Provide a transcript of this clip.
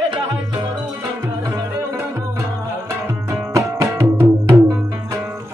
(no speech)